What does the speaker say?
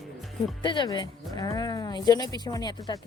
ঘুরতে যাবে? হ্যাঁ, এই জন্যই পিসিমণি এত তাড়াতাড়ি।